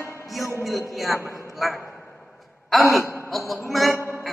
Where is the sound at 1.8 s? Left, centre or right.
Left.